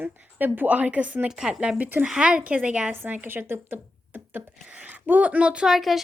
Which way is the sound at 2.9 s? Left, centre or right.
Right.